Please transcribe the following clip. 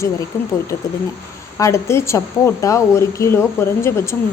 வரைக்கும் போயிட்டுருக்குதுங்க. அடுத்து சப்போட்டா ஒரு கிலோ குறைஞ்சபட்சம்.